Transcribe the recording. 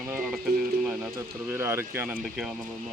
അടക്കം ചെയ്തിട്ടുണ്ട്. അതിനകത്ത് എത്ര പേര് ആരൊക്കെയാണ് എന്തൊക്കെയാണെന്നുള്ളതൊന്നും.